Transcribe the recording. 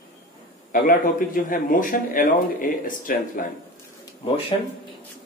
अगला टॉपिक जो है motion along a straight line. Motion।